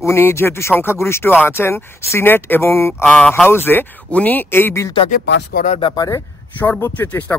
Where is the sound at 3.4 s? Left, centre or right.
Left.